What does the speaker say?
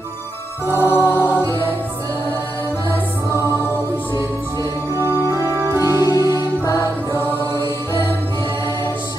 Tobě chceme sloužit vždy, tím pak dojdem.